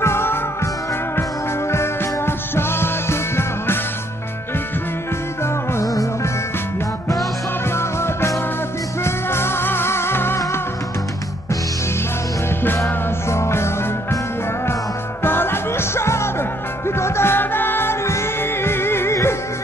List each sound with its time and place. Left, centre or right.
0.0 s music: left
1.7 s music: left
5.4 s music: left
7.7 s music: left
13.3 s music: left
15.2 s music: left